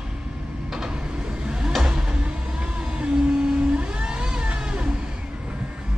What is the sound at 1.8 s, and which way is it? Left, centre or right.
Music, right.